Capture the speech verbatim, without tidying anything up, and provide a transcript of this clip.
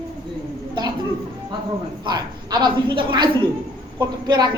দাঁড়াতে। হ্যাঁ, আবার যিশু যখন আইছিল কত পেরাক।